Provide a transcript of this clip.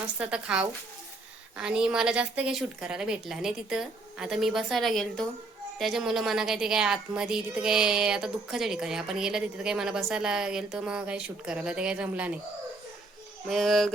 मस्त आता खाऊ. आणि मला जास्त काही शूट करायला भेटला नाही तिथं. आता मी बसायला गेलतो, त्याच्यामुळं मला काय ते काय आतमध्ये तिथं काय आता दुःखाच्या ठिकाणी आपण गेलं तिथं काय मला बसायला गेलतो, मग काही शूट करायला ते काही जमला नाही मग.